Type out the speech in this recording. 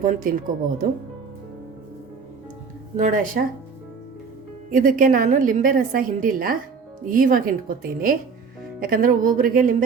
ತಿನ್ಕೋಬಹುದು. ನೋಡಶ, ಇದಕ್ಕೆ ನಾನು ಲಿಂಬೆ ರಸ ಹಿಂಡಿಲ್ಲ, ಇವಾಗ ಹಿಂಡ್ಕೋತೀನಿ. ಯಾಕಂದರೆ ಒಬ್ಬೊಬ್ಬರಿಗೆ ಲಿಂಬೆ.